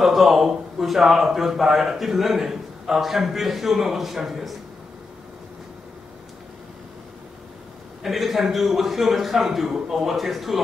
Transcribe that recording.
AlphaGo, which are built by deep learning, can beat human world champions. And it can do what humans can't do or what takes too long.